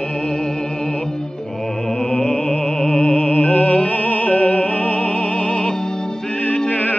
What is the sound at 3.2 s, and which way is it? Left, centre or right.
Music, left.